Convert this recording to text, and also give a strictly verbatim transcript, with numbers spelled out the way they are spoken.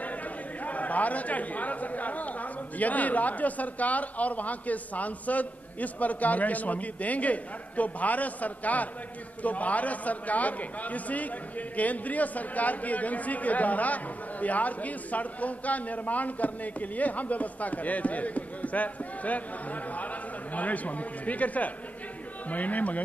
Bharat यदि राज्य सरकार और वहां के सांसद इस प्रकार की अनुमति देंगे तो भारत सरकार तो भारत सरकार किसी केंद्रीय सरकार की एजेंसी के द्वारा बिहार की सड़कों का निर्माण करने के लिए हम व्यवस्था करें। Yes, yes. Sir, sir. Speaker sir. मैंने।